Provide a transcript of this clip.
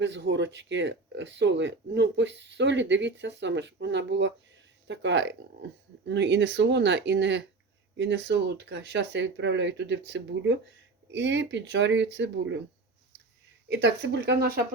Без горочки соли. Ну, по солі дивіться саме, щоб вона була така, ну, і не солона, і не солодка. Зараз я відправляю туди в цибулю і піджарюю цибулю. І так, цибулька наша.